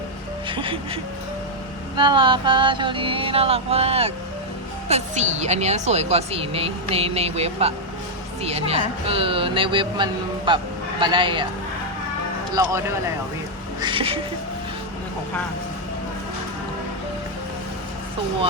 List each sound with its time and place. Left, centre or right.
0.4 s a woman's voice: centre
2.0 s a woman's voice: centre
13.8 s a woman's voice: centre